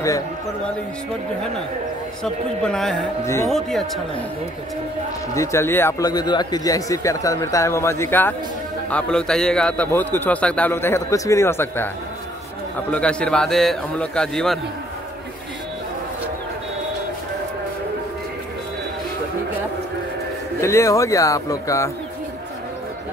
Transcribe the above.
ऊपर वाले ईश्वर जो है ना सब कुछ बनाए हैं, बहुत ही अच्छा लगा, बहुत अच्छा लगा। जी चलिए, आप लोग भी दुआ कीजिए, ऐसे प्यार साथ मिलता है मामा जी का। आप लोग चाहिएगा तो बहुत कुछ हो सकता है, आप लोग चाहिएगा तो कुछ भी नहीं हो सकता है। आप लोग का आशीर्वाद है हम लोग का जीवन है। तो ठीक है, चलिए हो गया आप लोग का।